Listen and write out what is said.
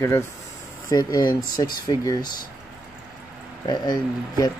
Could have fit in 6 figures, right? And get